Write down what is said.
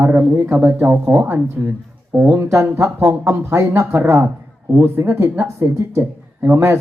ารมีข้าพเจ้าขออัญเชิญ องค์จันทพองอำไพนคราชผู้สิงสถิตณเศียรที่ 7ให้มาแม่